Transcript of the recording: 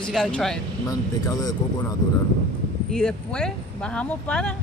You gotta try it. Mantecado de coco natural. Y después bajamos para.